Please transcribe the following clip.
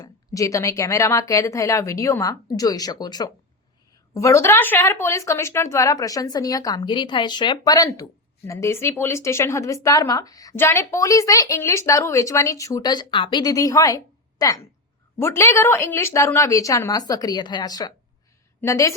જે તમે કેમેરામાં કેદ થયેલા વિડીયોમાં જોઈ શકો છો. વડોદરા શહેર પોલીસ કમિશનર દ્વારા પ્રશંસનીય કામગીરી થાય છે, પરંતુ નંદેસરી પોલીસ સ્ટેશન હદ વિસ્તારમાં જાણે પોલીસે ઇંગ્લિશ દારૂ વેચવાની છૂટ જ આપી દીધી હોય તેમ બુટલેગરો ઇંગ્લિશ દારૂના વેચાણમાં સક્રિય થયા છે. નંદેસરી.